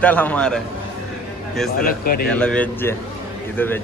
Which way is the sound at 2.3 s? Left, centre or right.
Centre.